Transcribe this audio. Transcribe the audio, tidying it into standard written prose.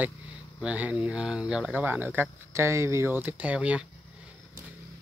Và hẹn gặp lại các bạn ở các cái video tiếp theo nha.